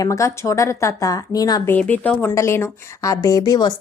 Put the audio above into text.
ప్రేమగా చూడరు తాత. నేను ఆ బేబీతో ఉండలేను. ఆ బేబీ.